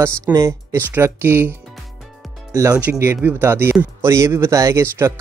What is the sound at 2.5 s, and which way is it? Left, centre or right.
Speech, right.